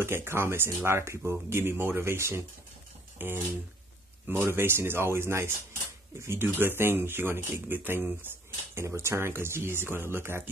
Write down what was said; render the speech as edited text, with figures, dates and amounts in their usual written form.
Look at comments, and a lot of people give me motivation, and motivation is always nice. If you do good things, you're going to get good things in return, because Jesus is going to look after